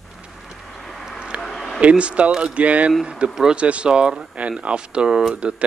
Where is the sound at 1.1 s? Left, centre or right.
Centre.